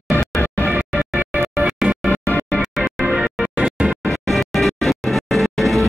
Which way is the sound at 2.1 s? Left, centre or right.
Left.